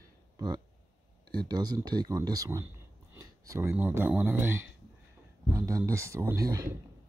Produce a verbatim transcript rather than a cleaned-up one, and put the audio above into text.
But it doesn't take on this one. So we move that one away. And then this one here.